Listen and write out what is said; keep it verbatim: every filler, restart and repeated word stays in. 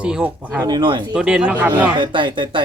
สี่หกครับ ตัวน้อย ตัวเด่นเนาะครับเนาะ ใต้ใต้ใต้ใต้.